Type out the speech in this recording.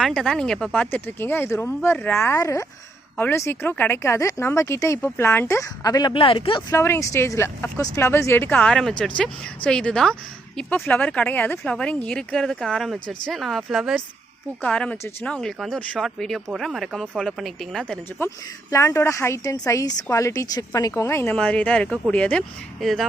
பிளான்ட்டை தான் நீங்கள் இப்போ பார்த்துட்ருக்கீங்க. இது ரொம்ப ரேரு, அவ்வளோ சீக்கிரம் கிடைக்காது. நம்ம கிட்ட இப்போ பிளான்ட்டு அவைலபிளாக இருக்குது, ஃப்ளவரிங் ஸ்டேஜில். Of course flowers எடுக்க ஆரம்பிச்சிருச்சு. ஸோ இதுதான் இப்போ ஃப்ளவர் கிடையாது, ஃப்ளவரிங் இருக்கிறதுக்கு ஆரம்பிச்சிருச்சு. நான் ஃப்ளவர்ஸ் பூக்க ஆரம்பிச்சிருச்சுன்னா உங்களுக்கு வந்து ஒரு ஷார்ட் வீடியோ போடுறேன், மறக்காமல் ஃபாலோ பண்ணிக்கிட்டிங்கன்னா தெரிஞ்சுக்கும். பிளான்ட்டோட height and size quality check பண்ணிக்கோங்க. இந்த மாதிரி தான் இருக்கக்கூடியது. இதுதான்.